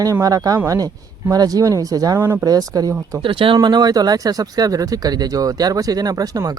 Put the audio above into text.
તેણે મારા કામ અને મારા જીવન વિશે જાણવાનો પ્રયાસ કર્યો હતો. મિત્રો, ચેનલમાં નવા હોય તો like, share, subscribe જરૂરથી કરી દેજો. ત્યાર પછી તેના પ્રશ્નમાં.